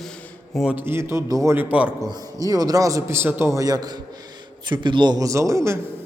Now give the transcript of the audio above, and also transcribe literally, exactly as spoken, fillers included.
От, і тут доволі парко. І одразу після того, як цю підлогу залили,